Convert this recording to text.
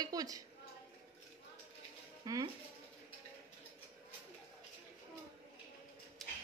कुछ?